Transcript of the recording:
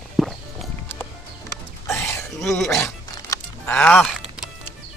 আহ।